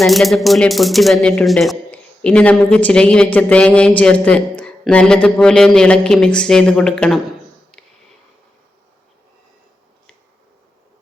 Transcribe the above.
നല്ലതുപോലെ പൊട്ടി വന്നിട്ടുണ്ട്. ഇനി നമുക്ക് ചിരകി വെച്ച തേങ്ങയും ചേർത്ത് നല്ലതുപോലെ ഒന്ന് ഇളക്കി മിക്സ് ചെയ്ത് കൊടുക്കണം.